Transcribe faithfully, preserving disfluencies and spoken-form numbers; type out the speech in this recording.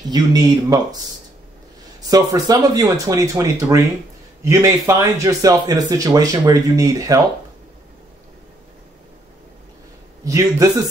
You need most. So for some of you in twenty twenty-three, you may find yourself in a situation where you need help. You, this is